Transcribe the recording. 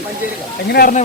എങ്ങനെയായിരുന്നു?